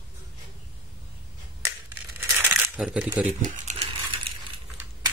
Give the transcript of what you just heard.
Harga 3.000.